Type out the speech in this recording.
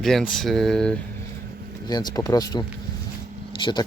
Więc po prostu się tak.